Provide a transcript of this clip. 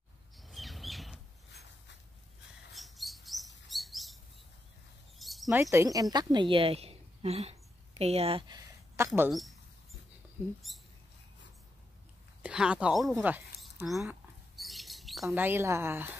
Mới tuyển em tắc này về, cây tắc bự, hạ thổ luôn rồi. Đó. Còn đây là.